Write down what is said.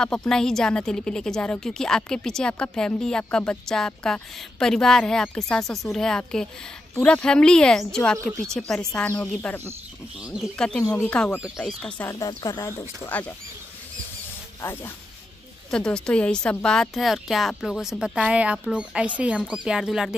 आप अपना ही जान हथेली पे लेके जा रहे हो, क्योंकि आपके पीछे आपका फैमिली, आपका बच्चा, आपका परिवार है, आपके सास ससुर है, आपके पूरा फैमिली है जो आपके पीछे परेशान होगी, दिक्कतें होगी। क्या हुआ बेटा, इसका सर दर्द कर रहा है दोस्तों, आ जाओ आ जाओ। तो दोस्तों यही सब बात है, और क्या आप लोगों से बताएं, आप लोग ऐसे ही हमको प्यार दुलार दे।